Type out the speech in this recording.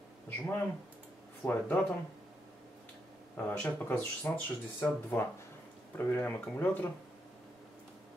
Нажимаем Flight Data. Сейчас показывает 16:62. Проверяем аккумулятор.